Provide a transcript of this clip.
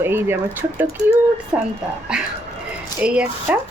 এই যে আমার ছোট্ট কিউট সান্তা, এই একটা।